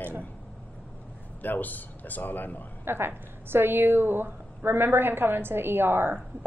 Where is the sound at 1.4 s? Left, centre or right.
Left.